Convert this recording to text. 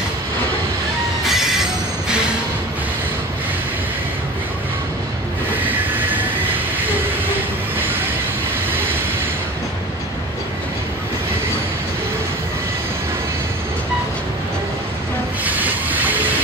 (no speech)